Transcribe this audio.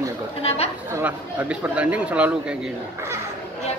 Kenapa? Setelah habis bertanding selalu kayak gini. Ya.